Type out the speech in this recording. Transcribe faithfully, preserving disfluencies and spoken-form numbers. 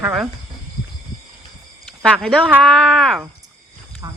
ฝากให้เด้อค่ะ